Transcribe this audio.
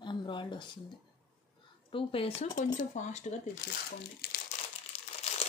Emerald వస్తుంది. 2 pairs కొంచెం ఫాస్ట్గా తీసేసుకోండి.